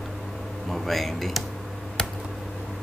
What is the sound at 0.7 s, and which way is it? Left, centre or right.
Speech, centre.